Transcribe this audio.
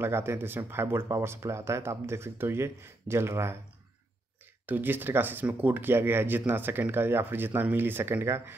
लगाते हैं तो इसमें 5 volt power supply आता है। तो आप देख सकते हो ये जल रहा है। तो जिस तरीका से इसमें कोड किया गया है, जितना सेकंड का या फिर जितना मिली सेकंड का,